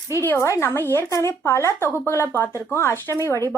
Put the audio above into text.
வீடியோவை நம்ம ஏற்கனவே பல தொகுப்புகளை பார்த்துருக்கோம். அஷ்டமி வழிபாடு.